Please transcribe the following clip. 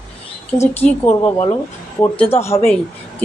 কিন্তু কী করব বলো, করতে তো হবেই।